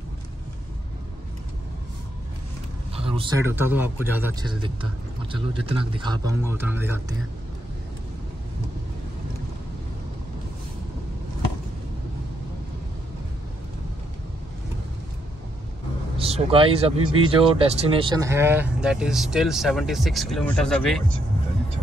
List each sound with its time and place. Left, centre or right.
3.0 s speech: centre
16.2 s speech: centre